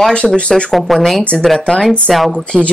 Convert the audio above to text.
Gosta dos seus componentes hidratantes, é algo que de